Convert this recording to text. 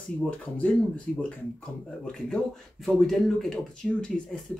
See what comes in, we see what can come, what can go, before we then look at opportunities, asset.